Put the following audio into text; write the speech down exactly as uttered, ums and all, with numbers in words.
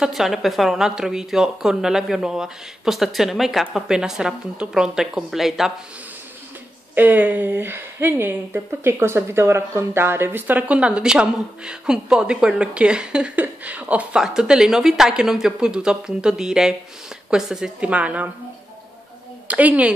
Postazione, poi farò un altro video con la mia nuova postazione make up appena sarà appunto pronta e completa. E, e niente, poi che cosa vi devo raccontare? Vi sto raccontando, diciamo, un po' di quello che ho fatto, delle novità che non vi ho potuto appunto dire questa settimana. E niente.